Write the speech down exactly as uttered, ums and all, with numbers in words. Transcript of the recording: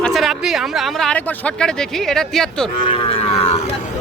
আচ্ছা রাব্বি, আমরা আমরা আরেকবার শর্টকাটে দেখি। এটা তিয়াত্তর।